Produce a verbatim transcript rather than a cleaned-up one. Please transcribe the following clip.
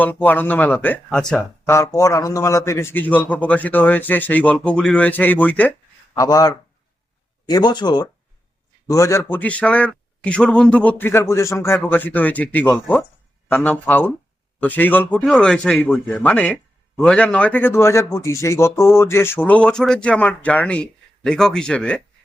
গল্প আনন্দমেলাতে। আচ্ছা। তারপর আনন্দমেলাতে বেশ কিছু গল্প প্রকাশিত হয়েছে, সেই গল্পগুলি রয়েছে এই বইতে। আবার এবছর দু হাজার পঁচিশ সালের কিশোর বন্ধু পত্রিকার পুজো সংখ্যায় প্রকাশিত হয়েছে একটি গল্প, তার নাম ফাউল। তো সেই গল্পটিও রয়েছে এই বইতে। মানে দু হাজার নয় থেকে দু হাজার পঁচিশ, এই গত যে ষোলো বছরের যে আমার জার্নি লেখক হিসেবে।